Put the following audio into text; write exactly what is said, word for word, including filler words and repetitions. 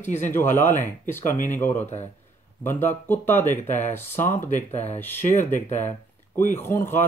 चीज़ें जो हलाल हैं इसका मीनिंग और होता है। बंदा कुत्ता देखता है, सांप देखता है, शेर देखता है, कोई खूनखार।